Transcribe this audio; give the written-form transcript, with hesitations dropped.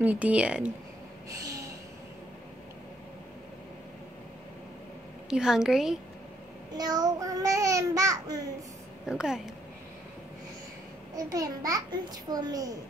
You did. You hungry? No, I'm putting buttons. Okay. You're putting buttons for me.